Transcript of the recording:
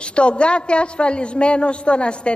Στον κάθε ασφαλισμένο, στον ασθενή.